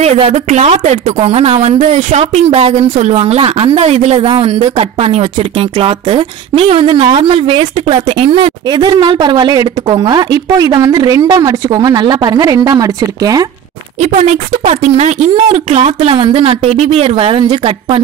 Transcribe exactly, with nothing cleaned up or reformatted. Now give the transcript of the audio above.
ஏதாவது கிளாத் எடுத்துக்கோங்க. நான் வந்து ஷாப்பிங் பேக்குன்னு சொல்லுவாங்களா, அந்த இதில் தான் வந்து கட் பண்ணி வச்சுருக்கேன் கிளாத்து. நீங்கள் வந்து normal waste cloth என்ன எது இருந்தாலும் பரவாயில்ல எடுத்துக்கோங்க. இப்போ இதை வந்து ரெண்டாக மடிச்சுக்கோங்க. நல்லா பாருங்க, ரெண்டாக மடிச்சிருக்கேன். இப்போ நெக்ஸ்ட் பார்த்தீங்கன்னா இன்னொரு கிளாத்தில் வந்து நான் டெடி பியர் வரைஞ்சு கட் பண்ணி